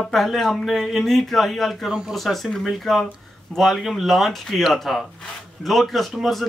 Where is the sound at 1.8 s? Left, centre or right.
Centre.